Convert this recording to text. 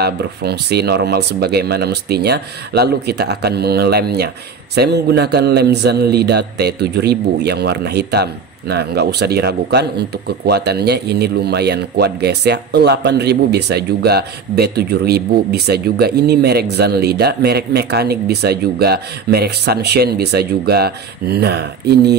Berfungsi normal sebagaimana mestinya. Lalu kita akan mengelemnya. Saya menggunakan lem Zanlida T7000 yang warna hitam. Nah, nggak usah diragukan untuk kekuatannya, ini lumayan kuat guys ya. 8000 bisa juga, B7000 bisa juga. Ini merek Zanlida, merek Mekanik bisa juga, merek Sunshine bisa juga. Nah, ini